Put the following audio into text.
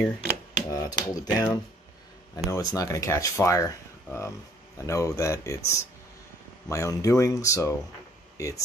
Here to hold it down. I know it's not going to catch fire. I know that it's my own doing, so it's